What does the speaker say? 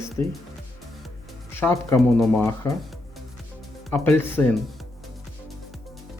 Шапка Мономаха, апельсин.